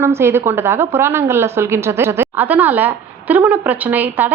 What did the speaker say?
செய்து கொண்டதாக புராணங்கள்ல சொல்கின்றது. அதனால திருமண பிரச்சனை தடை.